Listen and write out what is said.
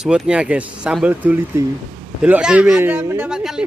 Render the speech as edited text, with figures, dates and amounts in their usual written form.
Buatnya guys, sambal duliti. Delok dhewe. Ya, Anda mendapatkan.